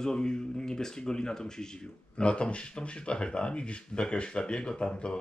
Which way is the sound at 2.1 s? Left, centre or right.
Left.